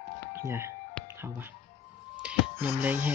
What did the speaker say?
យ៉ាថៅខ្ញុំលេង។